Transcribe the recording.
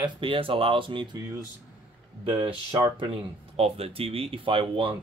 FPS allows me to use the sharpening of the TV if I want.